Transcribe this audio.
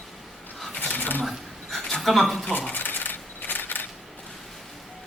피터, 잠깐만. 잠깐만, 피터.